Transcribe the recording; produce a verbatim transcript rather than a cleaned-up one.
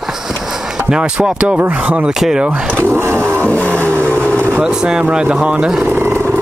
Now I swapped over onto the Kato. Let Sam ride the Honda.